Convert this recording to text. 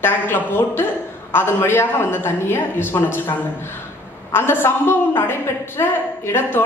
டேங்க்ல போட்டு அதன் வழியாக வந்த தண்ணியை யூஸ் பண்ண வச்சுருக்காங்க. அந்த சம்பவம் நடைபெற்ற இடத்தோட.